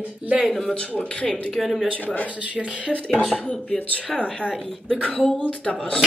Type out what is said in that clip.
Lag nummer 2 af creme. Det gør jeg nemlig også i går aftes, for kæft, ens hud bliver tør her i the cold. Der var også